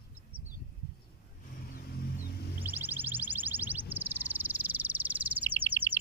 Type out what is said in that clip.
(no speech)